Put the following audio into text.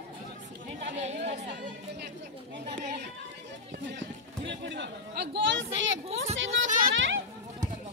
गोल चाहिँ नचढाए।